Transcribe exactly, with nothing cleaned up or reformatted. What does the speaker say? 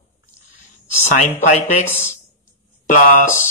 sine five x plus.